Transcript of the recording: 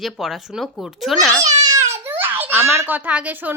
যে পড়াশুনো করছো না, আমার কথা আগে শোনো।